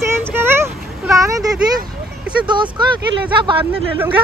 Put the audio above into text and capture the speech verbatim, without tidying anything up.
Change करे, पुराने दे दिए किसी दोस्त को कि ले जा, बाद में ले लूंगा।